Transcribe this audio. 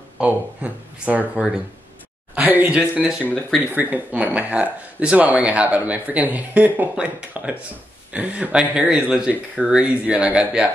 Oh, I'm still recording. I just finished with a pretty freaking, oh my hat. This is why I'm wearing a hat, by the way. My freaking hair, oh my gosh. My hair is legit crazy right now, guys. But yeah.